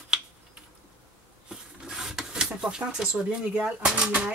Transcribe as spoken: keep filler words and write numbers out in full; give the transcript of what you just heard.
C'est important que ce soit bien égal, un millimètre.